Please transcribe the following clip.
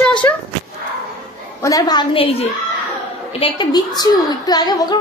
আসো, ওনার ভাগ্নে, এই যে এটা একটা বিচ্ছু, একটু আগে।